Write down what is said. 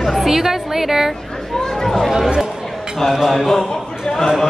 See you guys later.